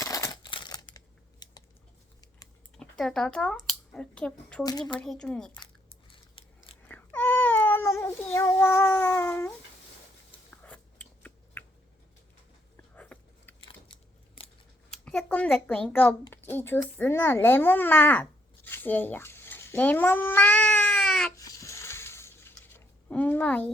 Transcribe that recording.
뜯어서 이렇게 조립을 해줍니다. 너무 귀여워. 새콤달콤 이거 이 주스는 레몬 맛이에요. 레몬 맛. 엄마.